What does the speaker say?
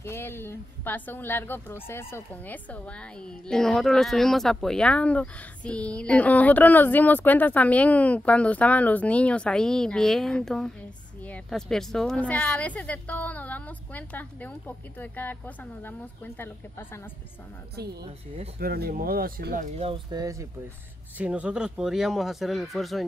Que él pasó un largo proceso con eso, va. Y nosotros lo estuvimos apoyando. Sí, nosotros nos dimos cuenta también cuando estaban los niños ahí viendo. Es cierto. Las personas. O sea, a veces de todo nos damos cuenta, de un poquito de cada cosa nos damos cuenta de lo que pasa en las personas, ¿no? Sí. Así es. Pero ni modo, así es la vida ustedes y pues si nosotros podríamos hacer el esfuerzo en